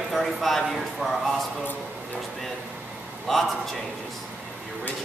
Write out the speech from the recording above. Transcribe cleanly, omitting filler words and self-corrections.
35 years for our hospital, there's been lots of changes. The original